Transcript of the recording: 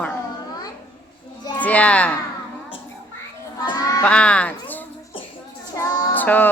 4, 5, 6.